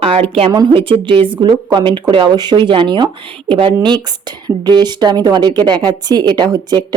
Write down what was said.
আর কেমন হয়েছে ড্রেসগুলো কমেন্ট করে অবশ্যই জানিও। এবার নেক্সট ড্রেসটা আমি তোমাদেরকে দেখাচ্ছি। এটা হচ্ছে একটা